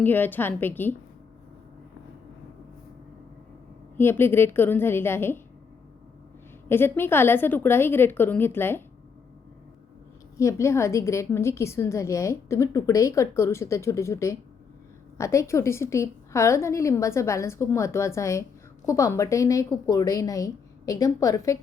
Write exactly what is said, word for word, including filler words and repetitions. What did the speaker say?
घेऊया छानपैकी. ही आपली ग्रेट करून झालेली आहे. याच्यात मी काल्याचा तुकडाही ग्रेट करून घेतला आहे. ही आपली हळदी ग्रेट म्हणजे किसून झाली आहे. तुम्ही तुकडेही कट करू शकता छोटे छोटे. आता एक छोटीशी टीप, हळद आणि लिंबाचा बॅलन्स खूप महत्त्वाचा आहे. खूप आंबटही नाही, खूप कोरडंही नाही, एकदम परफेक्ट.